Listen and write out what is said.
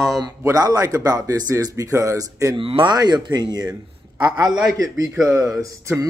What I like about this is because, in my opinion, I like it because to